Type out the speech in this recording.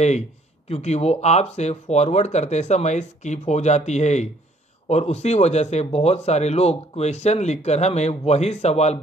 है, क्योंकि वो आपसे फॉरवर्ड करते समय स्किप हो जाती है और उसी वजह से बहुत सारे लोग क्वेश्चन लिखकर हमें वही सवाल।